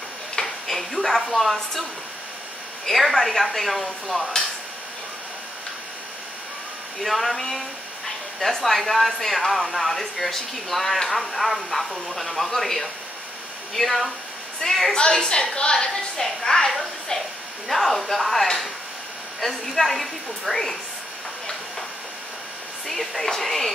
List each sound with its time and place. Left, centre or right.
0.4 s speech: centre
7.0 s a woman's voice: centre
15.0 s a woman's voice: left
15.9 s a woman's voice: centre
17.6 s speech: centre
22.8 s speech: centre